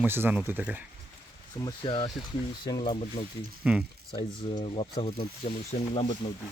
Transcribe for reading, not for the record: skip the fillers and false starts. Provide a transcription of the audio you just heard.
समस्या जाणवत होत्या काय? समस्या अशीच की शेंग लांबत नव्हती, साईज वापसा होत नव्हती, त्याच्यामुळे शेंग लांबत नव्हती.